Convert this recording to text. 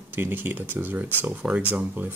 to indicate that it's red. So for example, if